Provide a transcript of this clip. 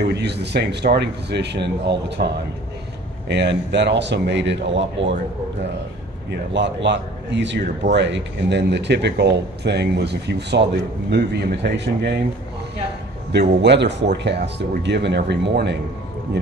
They would use the same starting position all the time, and that also made it a lot more, a lot easier to break. And then the typical thing was, if you saw the movie Imitation Game, there were weather forecasts that were given every morning.